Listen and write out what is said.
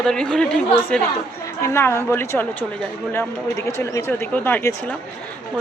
ওদেরকে করে ঠিক বসে দিত, কিন্তু আমি বলি চলো চলে যাই বলে আমরা ওইদিকে চলে গেছি, ওদিকেও দাঁড়িয়েছিলাম।